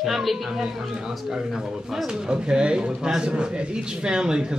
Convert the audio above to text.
Amelie, be careful. Amelie, ask Irina what we're passing. Okay, pass it, each family, because